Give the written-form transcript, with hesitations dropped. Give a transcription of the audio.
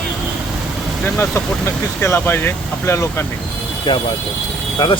त्यांना सपोर्ट नक्कीच केला पाहिजे आपल्या लोकांनी. क्या बात आहे दादा.